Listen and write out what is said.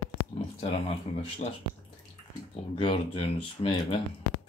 Muhterem arkadaşlar, bu gördüğünüz meyve.